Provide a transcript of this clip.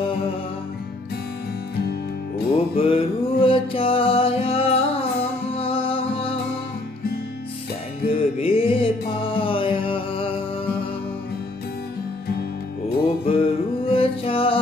ඔබ රුව ඡායා සැඟවේ පායා. ඔබ රුව.